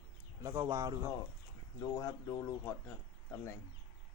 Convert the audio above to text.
แล้วก็วาล์วดูครับ ก็ดูครับดูรู port ครับตำแหน่ง